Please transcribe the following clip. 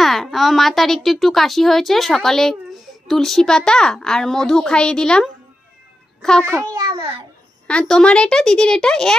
হ্যাঁ, আমার মাতার একটু একটু কাশি হয়েছে, সকালে তুলসী পাতা আর মধু খাইয়ে দিলাম। খাও খাও। হ্যাঁ, তোমার এটা, দিদির এটা।